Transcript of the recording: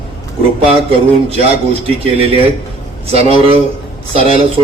कृपा करून ज्या गोष्टी केलेल्या आहेत, जनावरं चरायला सोड.